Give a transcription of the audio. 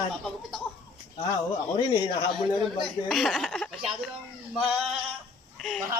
Papagupit ako. Ah, oo, ako rin eh, hinahabol na rin barbero. Masyado nang.